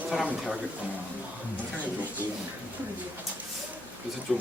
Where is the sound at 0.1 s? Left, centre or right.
Centre.